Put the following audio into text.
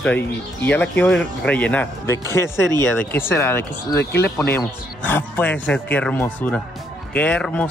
Y ya la quiero rellenar. ¿De qué sería? ¿De qué será? ¿De qué le ponemos? No puede ser, qué hermosura. Qué hermosura.